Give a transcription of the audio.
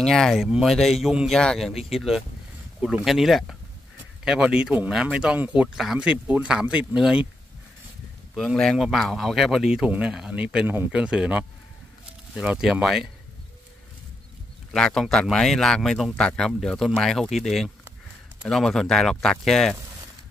ง่ายๆไม่ได้ยุ่งยากอย่างที่คิดเลย ขุดหลุมแค่นี้แหละ แค่พอดีถุงนะ ไม่ต้องขุด30 คูณ 30เหนื่อย เปลืองแรงเปล่าๆเอาแค่พอดีถุงเนี่ย อันนี้เป็นหงจ้วนสือเนาะ ที่เราเตรียมไว้ รากต้องตัดไหมรากไม่ต้องตัดครับ เดี๋ยวต้นไม้เขาคิดเอง ไม่ต้องมาสนใจหรอกตัดแค่